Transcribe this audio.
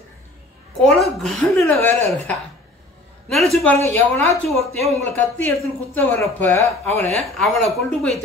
கொலை காண்டில் வேற இருக்கா. நினச்சி பாருங்க, எவனாச்சும் ஒருத்தையும் உங்களை கத்தி எடுத்துட்டு குத்த வர்றப்ப அவனை கொண்டு போய்.